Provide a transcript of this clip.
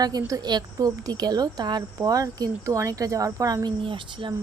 কিন্তু একটু অবধি গেল, তারপর কিন্তু অনেকটা যাওয়ার পর আমি নিয়ে আসছিলাম।